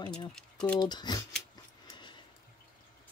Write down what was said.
I know. Gold.